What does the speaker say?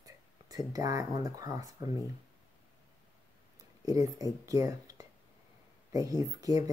to die on the cross for me. It is a gift that he's given.